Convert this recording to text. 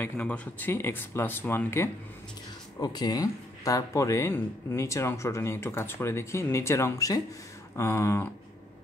এখানে বসাচ্ছি x plus ওয়ানকে। ওকে, তারপরে নিচের অংশটা নিয়ে একটু কাজ করে দেখি। নিচের অংশে।